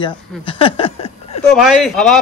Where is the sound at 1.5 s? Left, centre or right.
Centre.